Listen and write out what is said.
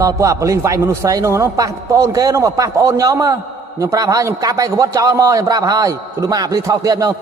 ដល់ពួកអាប៉ូលីសវាយមនុស្សស្រីនោះ ប៉ះប្អូនគេនោះ មកប៉ះប្អូនខ្ញុំ ខ្ញុំប្រាប់ហើយ ខ្ញុំកាប់ឯកវត្តចោលមក ខ្ញុំប្រាប់ហើយ គឺមកអាប៉ូលីសថោកទាបខ្ញុំ។